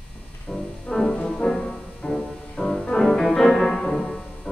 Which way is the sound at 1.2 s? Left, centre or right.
Centre.